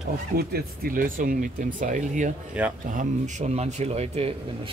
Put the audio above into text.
Auch gut jetzt die Lösung mit dem Seil hier. Ja. Da haben schon manche Leute, wenn